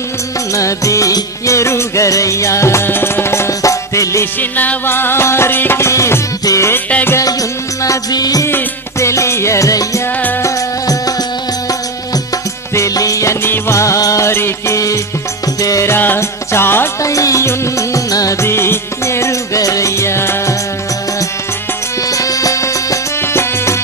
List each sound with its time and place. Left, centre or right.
0.6 s music of bollywood: left
4.4 s music: left
7.8 s music: left
8.5 s music: left
12.7 s music: left
15.6 s music: left
15.9 s music: left
17.0 s music: left
18.5 s music: left
22.1 s music: left